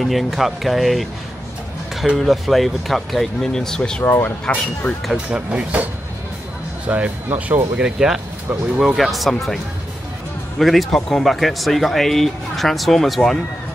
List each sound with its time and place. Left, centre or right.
0.0 s speech: centre
4.0 s speech: left
5.0 s speech: centre
6.9 s speech: centre
7.8 s speech: centre
10.6 s speech: centre